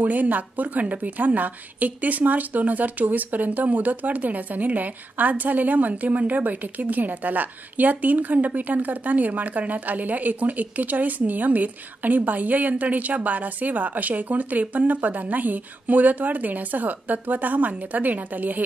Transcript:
पुणे, नागपूर खंडपीठांना 31 मार्च 2024 पर्यंत मुदतवाढ देण्याचा निर्णय आज झालेल्या मंत्रिमंडळ बैठकीत घेण्यात आला. या तीन खंडपीठांकरता निर्माण करण्यात आलेल्या एकूण 41 नियमित आणि बाह्य यंत्रणेच्या 12 सेवा अशा एकूण 53 पदांनाही मुदतवाढ देण्यासह तत्वतः मान्यता देण्यात आली आहे.